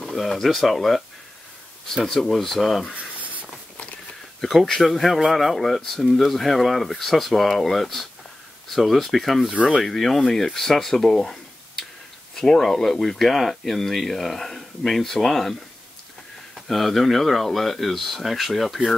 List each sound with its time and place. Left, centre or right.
0.1 s speech: centre
2.0 s speech: centre
3.0 s a sound: right
4.4 s speech: centre
16.5 s speech: centre